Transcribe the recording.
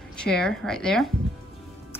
Chair right there.